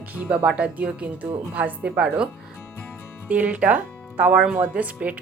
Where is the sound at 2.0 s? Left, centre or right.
Centre.